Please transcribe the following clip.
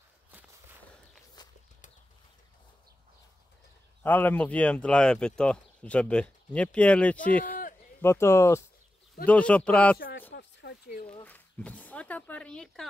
Ale mówiłem dla Ewy to, żeby nie pielić ich, bo to dużo pracy. Powschodziło. Oto parnika.